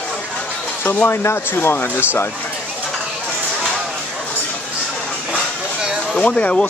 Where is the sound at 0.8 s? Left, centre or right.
Left.